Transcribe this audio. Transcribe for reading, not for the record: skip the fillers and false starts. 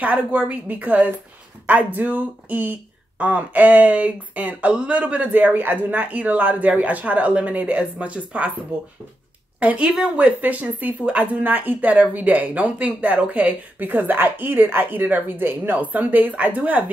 Category because I do eat eggs and a little bit of dairy. I do not eat a lot of dairy. I try to eliminate it as much as possible. And even with fish and seafood, I do not eat that every day. Don't think that, okay, because I eat it, I eat it every day. No, some days I do have